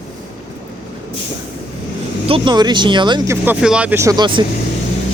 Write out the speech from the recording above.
Тут новорічні ялинки в Кофілабі ще досі.